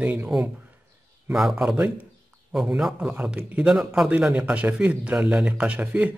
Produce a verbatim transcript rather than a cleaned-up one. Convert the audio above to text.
اثنين أوم مع الأرضي، وهنا الأرضي. إذا الأرضي لا نقاش فيه، ال drain لا نقاش فيه.